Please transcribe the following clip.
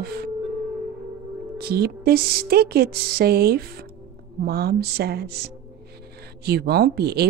Keep this ticket safe, Mom says. You won't be able